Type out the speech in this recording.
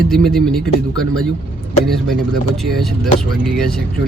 ધીમે ધીમે નીકળી દુકાન બાજુ. દિનેશભાઈને બધા પહોંચી ગયા છે. 10 વાગી ગયા છે એકચ્યુઅલી.